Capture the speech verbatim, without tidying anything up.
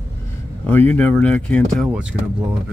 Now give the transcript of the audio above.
Oh, you never know, can't tell what's gonna blow up.